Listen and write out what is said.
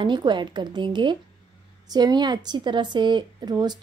पानी को ऐड कर देंगे। सेवियां अच्छी तरह से रोस्ट।